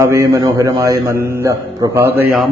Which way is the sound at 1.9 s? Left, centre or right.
Right.